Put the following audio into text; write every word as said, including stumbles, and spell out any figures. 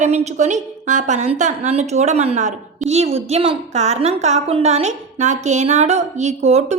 విరమించుకొని ఆ పనంతా నన్ను చూడమన్నారు. ఈ ఉద్యమం కారణం కాకుండానే నాకేనాడో ఈ కోర్టు.